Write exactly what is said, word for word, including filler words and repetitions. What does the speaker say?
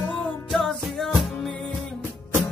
Cho riêng mình.